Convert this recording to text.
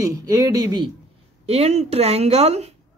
ADB in triangle।